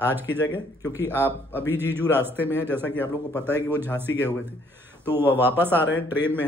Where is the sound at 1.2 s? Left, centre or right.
Centre.